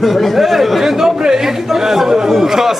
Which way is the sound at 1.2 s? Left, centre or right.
Centre.